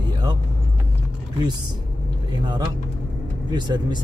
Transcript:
التهيئه plus الاناره plus هاد.